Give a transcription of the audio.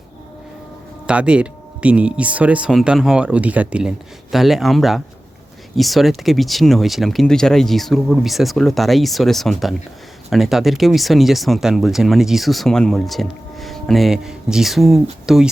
তাদের তিনি ঈশ্বরের সন্তান হওয়ার অধিকার দিলেন। তাহলে আমরা ঈশ্বরের থেকে বিচ্ছিন্ন হয়েছিলাম, কিন্তু যারা এই যিশুর উপর বিশ্বাস করলো তারাই ঈশ্বরের সন্তান, মানে তাদেরকেও ঈশ্বর নিজের সন্তান বলছেন, মানে যিশুর সমান বলছেন। মানে যিশু তো।